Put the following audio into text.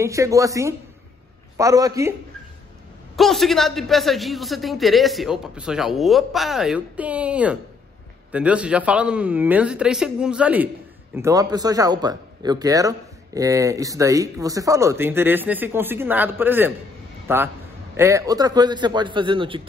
Chegou assim, parou aqui. Consignado de peça jeans, você tem interesse? Opa, a pessoa já, opa, eu tenho. Entendeu? Você já fala no menos de 3 segundos ali. Então a pessoa já, opa, eu quero isso daí que você falou, tem interesse nesse consignado, por exemplo, tá? Outra coisa que você pode fazer no TikTok.